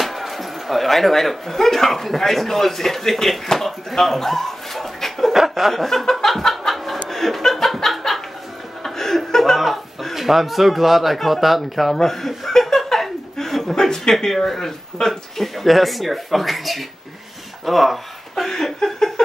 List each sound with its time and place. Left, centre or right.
0.0 s speech: centre
5.3 s speech: centre
6.7 s chuckle: centre
9.4 s speech: centre
12.3 s chuckle: centre
13.7 s speech: centre
18.4 s chuckle: centre
18.9 s a sound: centre